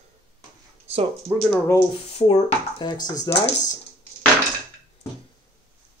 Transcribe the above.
So we're gonna roll 4 excess dice.